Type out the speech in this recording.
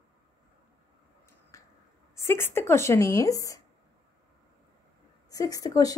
Sixth question.